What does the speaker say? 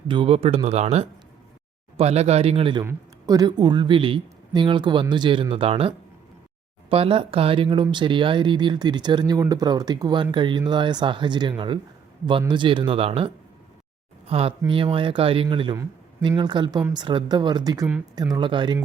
രൂപപ്പെടുന്നതാണ്. പല കാര്യങ്ങളിലും ഒരു ഉൾവിളി നിങ്ങൾക്ക് വന്നു ചേരുന്നതാണ്. പല കാര്യങ്ങളും ശരിയായ രീതിയിൽ തിരിച്ചറിഞ്ഞുകൊണ്ട് പ്രവർത്തിക്കുവാൻ കഴിയുന്നതായ സാഹചര്യങ്ങൾ വന്നു ചേരുന്നതാണ്. ആത്മീയമായ കാര്യങ്ങളിലും നിങ്ങൾക്കല്പം ശ്രദ്ധ വർദ്ധിക്കും എന്നുള്ള കാര്യം.